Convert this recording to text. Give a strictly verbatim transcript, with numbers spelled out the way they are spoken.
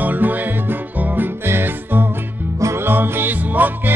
Luego contestó con lo mismo que.